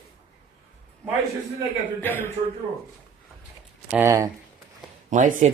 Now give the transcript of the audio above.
Mayıs'ı de getir, gelin çocuğu. He. Mayıs.